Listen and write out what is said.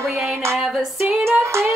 We ain't ever seen nothing.